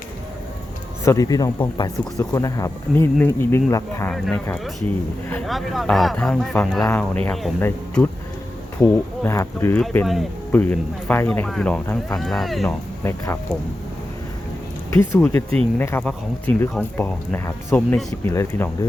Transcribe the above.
สวัสดีพี่น้องป้องปายสุขสุขคนนะครับ นี่หนึ่งอีกหนึ่งหลักฐานนะครับที่ ทางฝั่งลาวนะครับ ผมได้จุด พลุนะครับ หรือเป็นปืนไฟนะครับ พี่น้องทางฝั่งลาวพี่น้องนะครับผม พิสูจน์กันจริงนะครับ ว่าของจริงหรือของปลอมนะครับชมในคลิปนี้เลยพี่น้องเด้อ